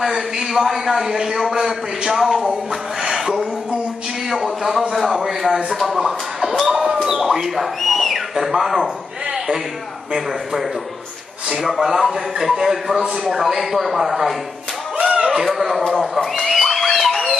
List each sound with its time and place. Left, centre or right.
0.0 s a man's voice: centre
3.0 s a sound: centre
4.3 s speech: centre
6.7 s a sound: centre
8.5 s speech: centre
10.1 s a man's voice: centre
15.0 s a sound: right
15.4 s speech: centre
16.3 s music: centre